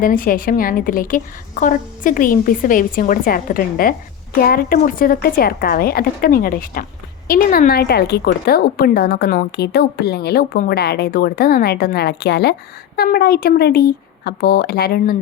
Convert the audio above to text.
അതിനുശേഷം ഞാനിതിലേക്ക് കുറച്ച് ഗ്രീൻ പീസ് വേവിച്ചും കൂടെ ചേർത്തിട്ടുണ്ട്. ക്യാരറ്റ് മുറിച്ചതൊക്കെ ചേർക്കാവേ, അതൊക്കെ നിങ്ങളുടെ ഇഷ്ടം. ഇനി നന്നായിട്ട് ഇളക്കി കൊടുത്ത് ഉപ്പുണ്ടോയെന്നൊക്കെ നോക്കിയിട്ട് ഉപ്പില്ലെങ്കിൽ ഉപ്പും കൂടെ ആഡ് ചെയ്ത് കൊടുത്ത് നന്നായിട്ടൊന്ന് ഇളക്കിയാൽ നമ്മുടെ ഐറ്റം റെഡി. അപ്പോൾ എല്ലാവരും ഒന്ന്.